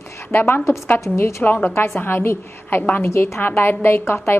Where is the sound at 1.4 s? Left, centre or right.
Left.